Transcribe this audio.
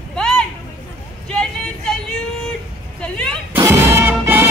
Band! General salute! Salute!